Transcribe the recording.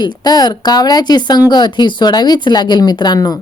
तर कावळ्याची संगत ही सोडावीच लागेल मित्रांनो.